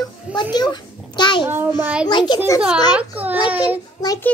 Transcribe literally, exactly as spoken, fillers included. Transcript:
What do you guys? Oh my, this like and is subscribe. Awkward. Like and like and.